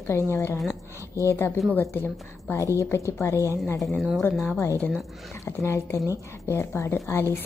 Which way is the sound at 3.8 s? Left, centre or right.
Centre.